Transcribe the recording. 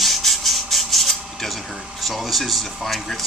It doesn't hurt, because all this is is a fine grit.